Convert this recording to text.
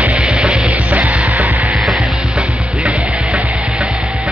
(no speech)